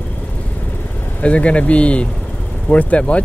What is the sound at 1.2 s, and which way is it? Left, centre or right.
Speech, left.